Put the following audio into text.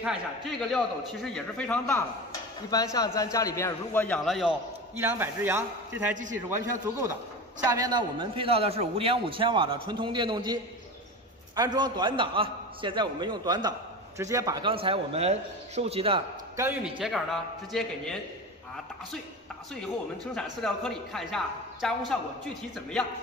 看一下这个料斗，其实也是非常大的。一般像咱家里边如果养了有100-200只羊，这台机器是完全足够的。下边呢，我们配套的是5.5千瓦的纯铜电动机，安装短挡啊。现在我们用短挡直接把刚才我们收集的干玉米秸秆呢，直接给您打碎，打碎以后我们生产饲料颗粒，看一下加工效果具体怎么样。